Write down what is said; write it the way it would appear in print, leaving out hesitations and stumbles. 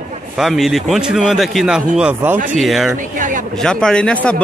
Família, continuando aqui na rua Valtier, já parei nessa